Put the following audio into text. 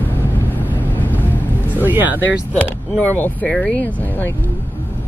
So yeah, there's the normal ferry as I like.